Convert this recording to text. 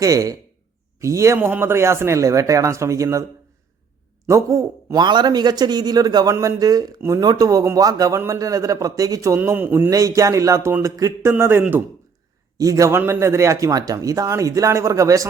PA Muhammad റിയാസിനെയല്ലേ വേട്ടയാടാൻ ശ്രമിക്കുന്നത്? നോക്കൂ, വളരെ മികച്ച രീതിയിലൊരു ഗവൺമെൻറ് മുന്നോട്ട് പോകുമ്പോൾ ആ ഗവൺമെൻറ്റിനെതിരെ പ്രത്യേകിച്ചൊന്നും ഉന്നയിക്കാനില്ലാത്തതുകൊണ്ട് കിട്ടുന്നതെന്തും ഈ ഗവൺമെൻറ്റിനെതിരെയാക്കി മാറ്റാം. ഇതിലാണ് ഇവർ ഗവേഷണം.